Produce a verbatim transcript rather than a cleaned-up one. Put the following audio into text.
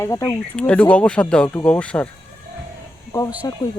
জায়গাটা উঁচু। একটু গোবর সার দাও, একটু গোবর সার। গোবর সার কই?